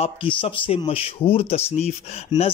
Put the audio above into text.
आपकी सबसे मशहूर तसनीफ़।